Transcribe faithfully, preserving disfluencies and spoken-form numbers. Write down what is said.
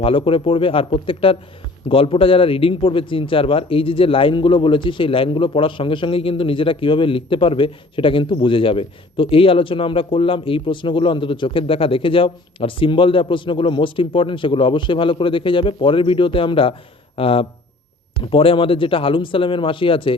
ভালো করে পড়বে। আর প্রত্যেকটার গল্পটা যারা রিডিং পড়বে তিন চারবার, এই যে যে লাইনগুলো বলেছি সেই লাইনগুলো পড়ার সঙ্গে সঙ্গেই কিন্তু নিজেরা কীভাবে লিখতে পারবে সেটা কিন্তু বুঝে যাবে। তো এই আলোচনা আমরা করলাম। এই প্রশ্নগুলো অন্তত চোখের দেখা দেখে যাও, আর সিম্বল দেওয়া প্রশ্নগুলো মোস্ট ইম্পর্টেন্ট, সেগুলো অবশ্যই ভালো করে দেখে যাবে। পরের ভিডিওতে আমরা পরে আমাদের যেটা হালুম সালামের মাসি আছে।